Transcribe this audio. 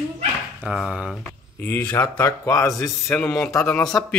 Ah, e já tá quase sendo montada a nossa pia.